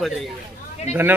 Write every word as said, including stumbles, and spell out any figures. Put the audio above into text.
बढ़ रही है। धन्यवाद।